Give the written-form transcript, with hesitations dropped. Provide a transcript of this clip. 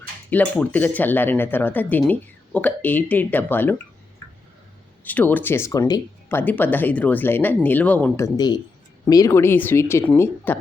ఇలా పూర్తిగా చల్లారిన తర్వాత దీన్ని ఒక 8 డబ్బాలు స్టోర్ చేసుకోండి. 10-15 రోజులైనా నిల్వ ఉంటుంది. మీరు కూడా ఈ స్వీట్ చట్నీని.